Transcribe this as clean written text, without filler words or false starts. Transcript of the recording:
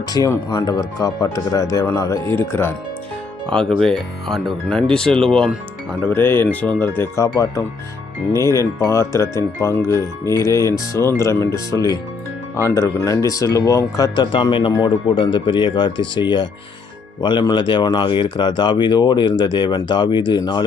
எல்லாவற்றையும் ஆண்டவர் காப்பாற்றுகிற தேவனாக இருக்கிறார். ஆகவே ஆண்டவர் நன்றி சொல்லுவோம். ஆண்டவரே, என் சுதந்திரத்தை காப்பாற்றும், நீர் என் பாத்திரத்தின் பங்கு, நீரே என் சுதந்திரம் என்று சொல்லி ஆண்டவருக்கு நன்றி சொல்லுவோம். கர்த்தர் தாமே நம்மோடு கூட அந்த பெரிய காரியத்தை செய்ய வல்லமுள்ள தேவனாக இருக்கிறார். தாவீதோடு இருந்த தேவன், தாவீது 4.